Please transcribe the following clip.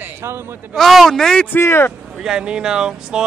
Tell him what the Oh, Nate's here. We got Nino. Slow.